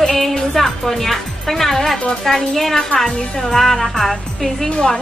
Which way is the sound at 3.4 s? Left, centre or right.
Centre.